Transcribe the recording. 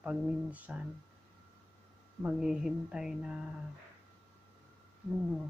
Pag minsan maghihintay na ano.